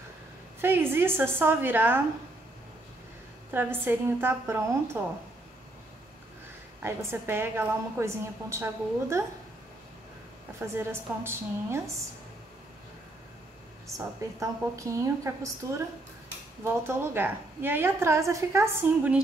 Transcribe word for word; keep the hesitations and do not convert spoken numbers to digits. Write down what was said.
Fez isso, é só virar. O travesseirinho tá pronto, ó. Aí você pega lá uma coisinha pontiaguda pra fazer as pontinhas. Só apertar um pouquinho que a costura volta ao lugar. E aí atrás vai ficar assim, bonitinho.